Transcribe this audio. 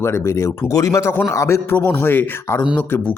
বেড়ে উঠুক। গরিমা তখন আবেগপ্রবণ হয়ে আরণ্যককে বুকে।